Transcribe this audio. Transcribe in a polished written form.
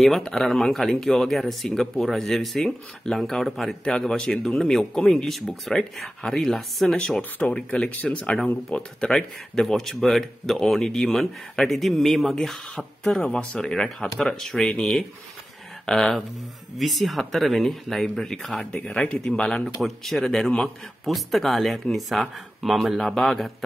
මේවත් අර මං කලින් කිව්වා වගේ අර සිංගප්පූරු රජය විසින් ලංකාවට පරිත්‍යාග වශයෙන් දුන්න මේ ඔක්කොම ඉංග්‍රීසි බුක්ස්, රයිට්. හරි ලස්සන ෂෝට් ස්ටෝරි කලෙක්ෂන්ස් අඩංගු පොත්, right. The Watchbird, The Oni Demon, right. ඉතින් මේ මගේ හතර වසරේ, රයිට්, හතර ශ්‍රේණියේ 24 වෙනි ලයිබ්‍රරි කාඩ් එක, රයිට්. ඉතින් බලන්න කොච්චර දැනුමක් පුස්තකාලයක් නිසා මම ලබා ගත්තා.